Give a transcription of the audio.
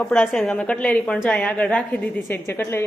કપડાં છે ને અમે કટલેરી પણ જાય આગળ રાખી દીધી છે, જે કટલેરી.